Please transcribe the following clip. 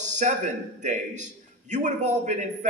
7 days, you would have all been infected.